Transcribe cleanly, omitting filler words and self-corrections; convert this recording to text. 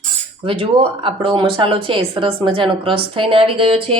હવે જુઓ, આપણો મસાલો છે એ સરસ મજાનો ક્રશ થઈને આવી ગયો છે.